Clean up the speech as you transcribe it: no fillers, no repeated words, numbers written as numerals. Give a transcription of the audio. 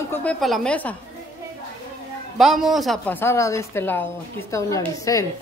Para la mesa. Vamos a pasar a de este lado. Aquí está doña Vicenta.